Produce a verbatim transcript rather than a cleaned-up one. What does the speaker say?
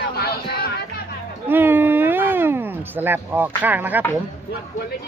อืมสลับออกข้างนะครับผม